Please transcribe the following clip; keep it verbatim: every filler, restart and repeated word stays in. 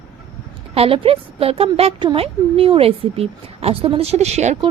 Hello friends, welcome back to my new recipe. আজ তোমাদের সাথে শেয়ার করব।